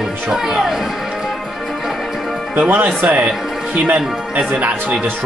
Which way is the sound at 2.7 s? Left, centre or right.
Right.